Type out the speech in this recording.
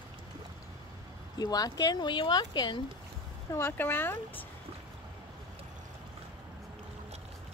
You walking? Where you walking? You walk around?